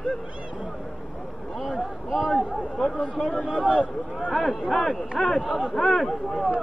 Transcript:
Line, line. Cover him, cover him, Michael. Hand, hand, hand, hand.